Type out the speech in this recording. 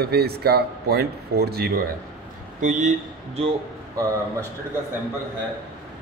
इसका 0.40 है। तो ये जो मस्टर्ड का सैंपल है।